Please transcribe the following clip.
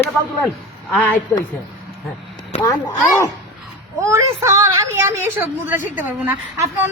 পাও তুলেন। আয় তো হইছে। হ্যাঁ। ওরে স্যার, আমি আমি এসব মুদ্রা শিখতে পারবো না। আপনি।